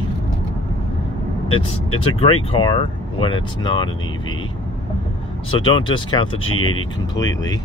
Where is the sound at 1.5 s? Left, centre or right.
Left.